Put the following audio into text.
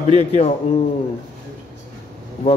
Abrir aqui, ó, vou